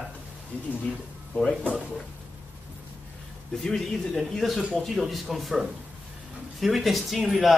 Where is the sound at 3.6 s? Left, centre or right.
Centre.